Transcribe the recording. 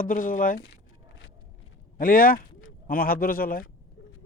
হাত ধরে চলায়। আলিয়া, আমার হাত ধরে চলায়।